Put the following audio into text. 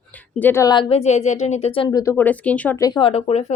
যেটা লাগবে, যে যেটা নিতে চান দ্রুত করে স্ক্রিনশট রেখে অর্ডার করে।